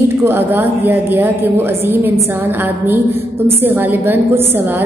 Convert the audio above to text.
को आगाह किया गया कि वो अजीम इंसान आदमी तुमसे गालिबन कुछ सवाल।